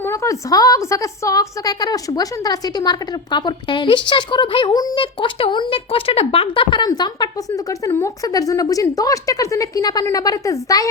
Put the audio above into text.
মনে করো ঝক ঝকে চক চক একেবারে বসুন্ধরা সিটি মার্কেটের কাপড় ফেল। বিশ্বাস করো ভাই, অনেক কষ্ট, অনেক কষ্ট। একটা বাগদা ফার্ম জাম্পাট পছন্দ করছেন মোকসাদের জন্য, বুঝছেন 10 টাকার জন্য কিনা পানো না বাড়িতে। যাই।